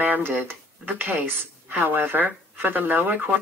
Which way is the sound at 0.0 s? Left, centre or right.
Right.